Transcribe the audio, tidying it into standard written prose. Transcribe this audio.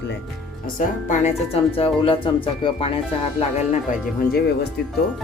असा पाण्याचा चमचा, ओला चमचा किंवा पाण्याचा हात लागायला नाही पाहिजे, म्हणजे व्यवस्थित तो.